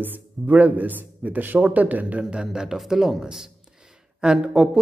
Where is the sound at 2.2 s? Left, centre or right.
Centre.